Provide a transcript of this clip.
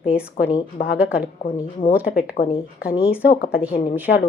వేసుకొని బాగా కలుపుకొని మూత పెట్టుకొని కనీసం ఒక 15 నిమిషాలు.